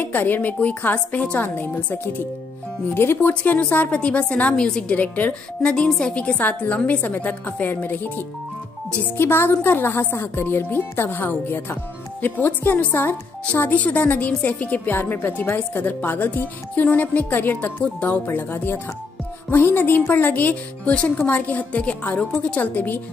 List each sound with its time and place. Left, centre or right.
0.0 s a woman's voice: left